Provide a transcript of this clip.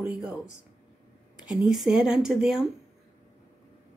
Ghost. And he said unto them,